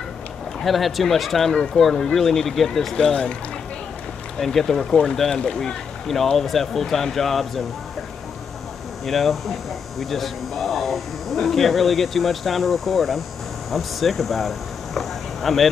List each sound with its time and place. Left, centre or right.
0.7 s speech: centre
3.0 s speech: centre
4.4 s speech: centre
9.0 s speech: centre